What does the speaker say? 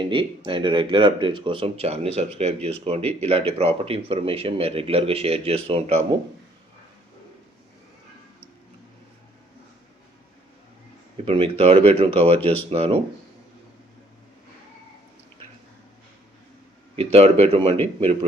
And regular updates కోసం ఛానల్ని subscribe చేసుకోండి. ఇలాంటి ప్రాపర్టీ ఇన్ఫర్మేషన్ మేము రెగ్యులర్గా షేర్ చేస్తూ ఉంటాము. ఇప్పుడు మీకు third bedroom cover చేస్తున్నాను. ఈ థర్డ్ బెడ్రూమ్ అండి. మీరు ఇప్పుడు.